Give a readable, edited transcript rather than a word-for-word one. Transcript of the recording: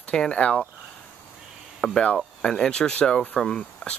Hand out about an inch or so from